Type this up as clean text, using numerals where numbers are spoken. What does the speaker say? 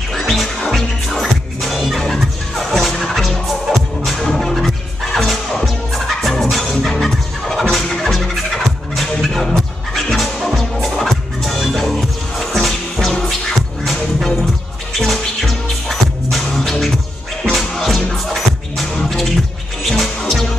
(no speech)